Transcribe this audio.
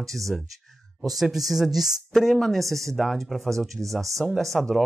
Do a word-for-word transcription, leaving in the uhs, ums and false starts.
Você precisa de extrema necessidade para fazer a utilização dessa droga.